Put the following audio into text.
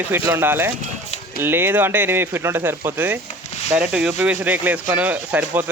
ఫీట్లు ఉండాలి, లేదు అంటే 8 ఫీట్లు ఉంటే సరిపోతుంది. డైరెక్ట్ యూపీవీసీ రేకులు వేసుకొని సరిపోతుంది.